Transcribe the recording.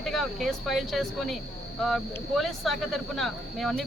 Case file చేసుకుని police శాఖ తరఫున మేము అన్ని.